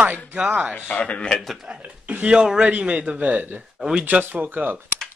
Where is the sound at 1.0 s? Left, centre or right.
Left.